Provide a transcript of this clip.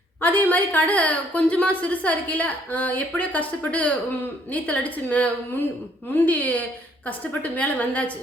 அதே மாதிரி கடை கொஞ்சமாக சிறுசாக இருக்கையில் எப்படியோ கஷ்டப்பட்டு நீச்சல் அடித்து முந்தி கஷ்டப்பட்டு மேலே வந்தாச்சு.